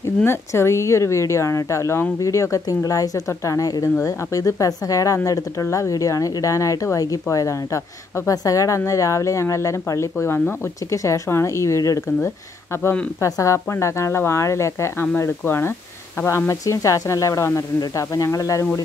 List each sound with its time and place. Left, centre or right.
0.0 s speech: left